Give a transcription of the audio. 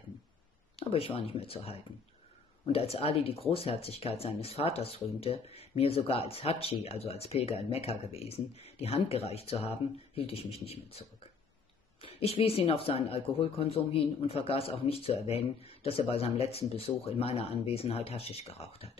Aber ich war nicht mehr zu halten. Und als Ali die Großherzigkeit seines Vaters rühmte, mir sogar als Hadschi, also als Pilger in Mekka gewesen, die Hand gereicht zu haben, hielt ich mich nicht mehr zurück. Ich wies ihn auf seinen Alkoholkonsum hin und vergaß auch nicht zu erwähnen, dass er bei seinem letzten Besuch in meiner Anwesenheit Haschisch geraucht hatte.